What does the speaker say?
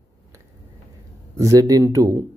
Z into